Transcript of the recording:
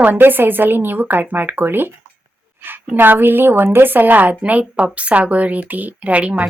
ಒಂದೇ ಸೈಜಲ್ಲಿ ನೀವು ಕಟ್ ಮಾಡ್ಕೊಳ್ಳಿ. ನಾವಿಲ್ಲಿ ಒಂದೇ ಸಲ 15 ಪಪ್ಸ್ ಆಗೋ ರೀತಿ ರೆಡಿ.